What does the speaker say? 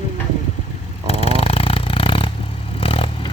อ๋อ